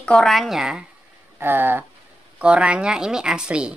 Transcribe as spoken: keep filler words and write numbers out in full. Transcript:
Korannya, eh, korannya ini asli.